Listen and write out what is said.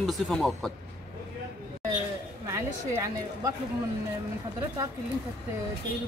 بصفة مؤقتة. معلش يعني بطلب من حضرتك اللي انت.